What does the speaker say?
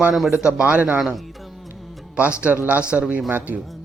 തീരുമാനമെടുത്ത ബാലനാണ് pastor Lazar V Mathew.